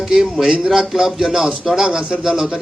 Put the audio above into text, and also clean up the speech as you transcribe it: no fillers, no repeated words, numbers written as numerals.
की महिंद्रा क्लब जेन्ना अस्नोडा हांगासर जालो.